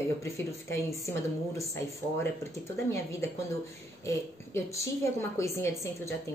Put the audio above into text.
Eu prefiro ficar em cima do muro, sair fora, porque toda a minha vida, quando eu tive alguma coisinha de centro de atenção,